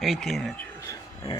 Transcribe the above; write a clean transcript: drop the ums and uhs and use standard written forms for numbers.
18 inches.